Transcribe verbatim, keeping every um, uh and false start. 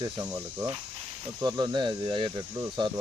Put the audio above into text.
చేసాం వాళ్ళకు. త్వరలోనే అది అయ్యేటట్లు సార్.